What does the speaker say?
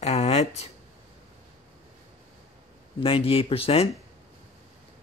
At 98%.